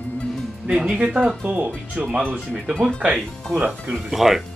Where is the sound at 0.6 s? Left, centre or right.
Right.